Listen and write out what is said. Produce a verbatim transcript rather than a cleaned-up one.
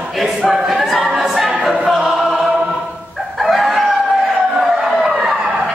It's worth it, it's on the Stanford Farm.